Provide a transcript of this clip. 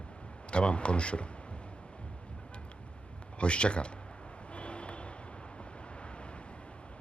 Tamam, konuşurum. Hoşça kal.